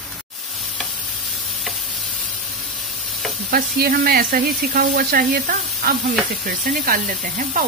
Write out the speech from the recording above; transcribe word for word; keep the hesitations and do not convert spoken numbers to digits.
बस ये हमें ऐसा ही सिका हुआ चाहिए था। अब हम इसे फिर से निकाल लेते हैं बाउल।